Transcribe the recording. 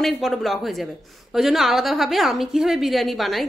অনেক বড় ব্লগ হয়ে যাবে। ওই জন্য আলাদাভাবে আমি কীভাবে বিরিয়ানি বানাই।